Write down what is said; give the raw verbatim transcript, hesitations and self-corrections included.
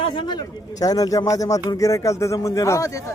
चॅनलच्या माध्यमातून गिरायकाला तर जमून देणार.